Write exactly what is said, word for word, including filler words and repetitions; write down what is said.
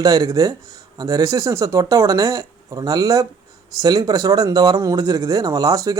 இருக்குது. அந்த ரெசிஸ்டன்ஸை தொட்ட உடனே ஒரு நல்ல செல்லிங் ப்ரெஷரோட இந்த வாரம் முடிஞ்சிருக்குது. நம்ம லாஸ்ட் வீக்.